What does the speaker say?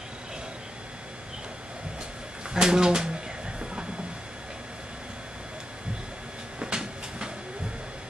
I will when we get it.